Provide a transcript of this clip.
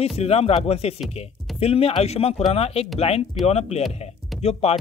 श्रीराम राघवन से सीखे। फिल्म में आयुष्मान खुराना एक blind piano player है जो।